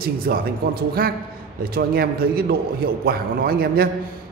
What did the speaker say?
Chỉnh sửa thành con số khác để cho anh em thấy cái độ hiệu quả của nó anh em nhé.